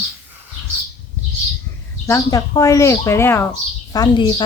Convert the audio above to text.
หลังจากปล่อยเลขไปแล้วฝันดี